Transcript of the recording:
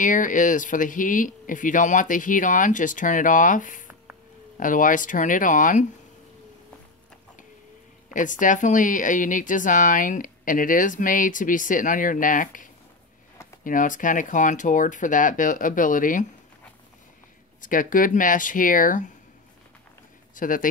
Here is for the heat. If you don't want the heat on, just turn it off. Otherwise, turn it on. It's definitely a unique design, and it is made to be sitting on your neck. You know, it's kind of contoured for that ability. It's got good mesh here so that the